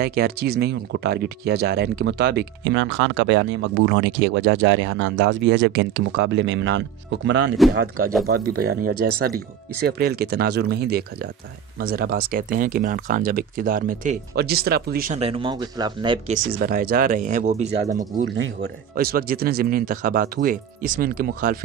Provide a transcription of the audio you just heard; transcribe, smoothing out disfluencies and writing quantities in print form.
है कि हर चीज़ में ही उनको टारगेट किया जा रहा है। इनके मुताबिक इमरान खान का बयान मकबूल होने की एक वजह जारहाना अंदाज भी है, जबकि इनके मुकाबले में इमरान हुक्मरान इत्तेहाद का जवाबी बयान या जैसा भी हो, इसे अप्रैल के तनाजुर में ही देखा जाता है। मज़हर अब्बास कहते हैं कि इमरान खान जब इक़्तिदार में थे और जिस तरह अपोजिशन रहनुमाओं के खिलाफ नैब केसेस बनाए जा रहे हैं वो भी ज़्यादा मकबूल नहीं हो रहे और इस वक्त जितने ज़िमनी इंतखाबात हुए इसमें इनके मुखालफिन।